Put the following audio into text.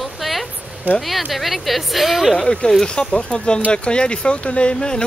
Project. Ja? En ja, daar ben ik dus. Oh ja, oké, dat is grappig, want dan kan jij die foto nemen en